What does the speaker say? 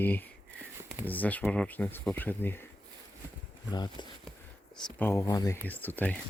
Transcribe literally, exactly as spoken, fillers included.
Z zeszłorocznych, z poprzednich lat spałowanych jest tutaj.